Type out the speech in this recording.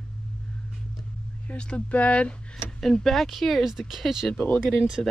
Here's the bed, and back here is the kitchen, but we'll get into